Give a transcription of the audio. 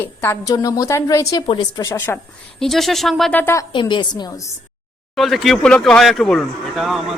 তার জন্য মোতায়েন রয়েছে পুলিশ প্রশাসন। নিজস্ব সংবাদদাতা, এমবিএস নিউজ। চলছে, কি উপলক্ষে হয় একটু বলুন। এটা।